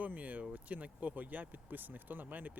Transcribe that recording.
Ті, на кого я підписаний, хто на мене підписаний.